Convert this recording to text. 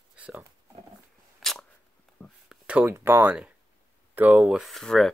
So, Toy Bonnie, go with Fripp.